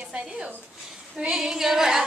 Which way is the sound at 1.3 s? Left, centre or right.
Centre.